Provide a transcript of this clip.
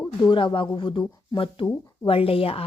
ದೂರವಾಗುವುದು ಮತ್ತು ಒಳ್ಳೆಯ.